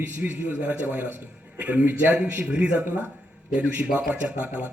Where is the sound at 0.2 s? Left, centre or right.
Right.